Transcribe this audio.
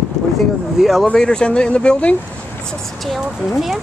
What do you think of the elevators in the building? So the elevator.